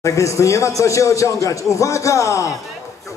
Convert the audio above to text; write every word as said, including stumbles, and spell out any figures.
Tak więc tu nie ma co się ociągać. Uwaga!